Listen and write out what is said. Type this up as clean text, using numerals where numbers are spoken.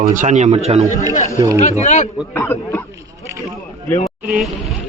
સાનિયા મરચાનું. જો મિત્રો.